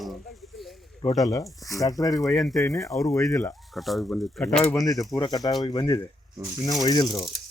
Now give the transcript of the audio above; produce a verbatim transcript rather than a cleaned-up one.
Total. ಫ್ಯಾಕ್ಟ್ರಿಗೆ ಒಯ್ ಅಂತೇಳಿ ಅವರು ಒಯ್ದಿಲ್ಲ. ಕಟಾವಿಗೆ ಬಂದಿತ್ತು. ಕಟಾವಿಗೆ ಬಂದಿದೆ, ಪೂರ ಕಟಾವಿಗೆ ಬಂದಿದೆ, ಇನ್ನೂ ಒಯ್ದಿಲ್ಲ ರೀ ಅವರು.